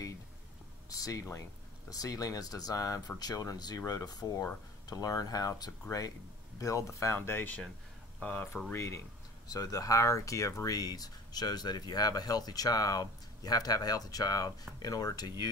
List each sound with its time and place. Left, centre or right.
0.8 s speech: left
7.2 s speech: left
8.7 s speech: left